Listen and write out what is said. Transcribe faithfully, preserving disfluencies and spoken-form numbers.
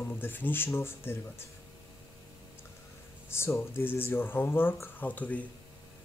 Definition of derivative. So this is your homework, how to be.